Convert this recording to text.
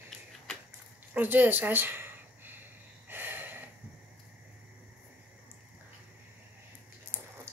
Let's do this, guys.